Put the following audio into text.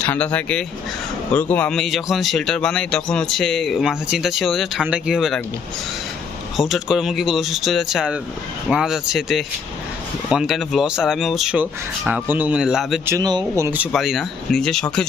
ঠান্ডা থাকে। ওরকম আমি যখন শেল্টার বানাই তখন হচ্ছে মাথা চিন্তা ছিল যে ঠান্ডা কীভাবে রাখবো। হুটহাট করে মুরগিগুলো অসুস্থ হয়ে যাচ্ছে আর মারা যাচ্ছে, এতে one kind of loss. আর আমি অবশ্য কোনো মানে লাভের জন্য কোনো কিছু পারি না, নিজের শখের।